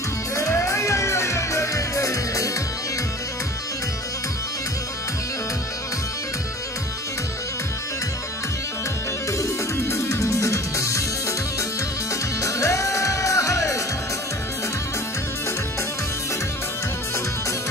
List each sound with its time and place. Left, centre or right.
0.4 s music: left
9.8 s music: left
12.4 s music: left